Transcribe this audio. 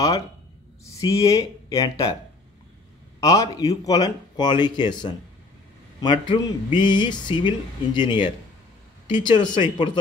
Or CA Inter or equivalent qualification மற்றும் BE civil engineer. டீச்சர்ஸை பொறுத்த.